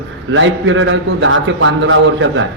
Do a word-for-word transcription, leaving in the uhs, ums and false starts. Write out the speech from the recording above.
Life period आहे तो दहा ते पंधरा वर्षाचा आहे.